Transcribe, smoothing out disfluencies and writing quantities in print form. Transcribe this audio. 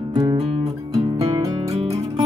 (no speech)